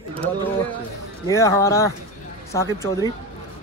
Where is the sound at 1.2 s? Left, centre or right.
Centre.